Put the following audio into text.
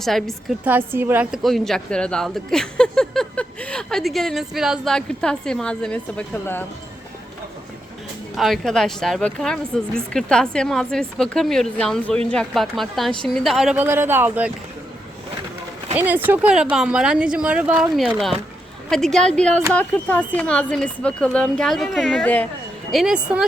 Arkadaşlar, biz kırtasiyeyi bıraktık, oyuncaklara daldık. Hadi geliniz biraz daha kırtasiye malzemesi bakalım. Arkadaşlar, bakar mısınız? Biz kırtasiye malzemesi bakamıyoruz yalnız oyuncak bakmaktan. Şimdi de arabalara daldık. Enes, çok arabam var. Anneciğim, araba almayalım. Hadi gel biraz daha kırtasiye malzemesi bakalım. Gel bakalım hadi. Enes, sana